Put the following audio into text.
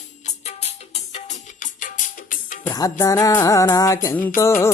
ప్రార్థన నాకెంతో.